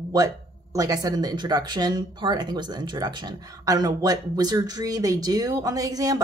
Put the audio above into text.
what, like I said in the introduction part, I think it was the introduction, I don't know what wizardry they do on the exam, but